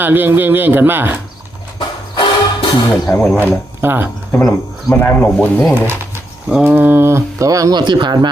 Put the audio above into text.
เรียงเรียงเรียงกันมา ที่เงินหาเงินมันนะ แต่มันล้างมันออกบนนี่เลย เออแต่ว่างวดที่ผ่านมา